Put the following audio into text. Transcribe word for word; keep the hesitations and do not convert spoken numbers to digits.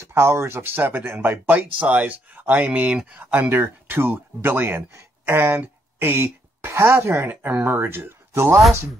Powers of seven, and by bite size, I mean under two billion. And a pattern emerges. The last